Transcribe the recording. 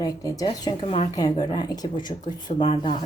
Ekleyeceğiz. Çünkü markaya göre 2,5-3 su bardağı.